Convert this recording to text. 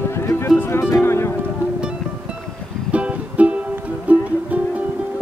ये तस्वीरां सही ना आइयां।